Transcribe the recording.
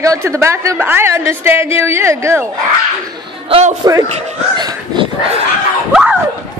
Go to the bathroom. I understand you. You're a girl. Oh, frick.